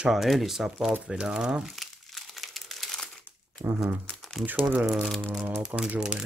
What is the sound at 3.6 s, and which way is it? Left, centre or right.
Speech, right.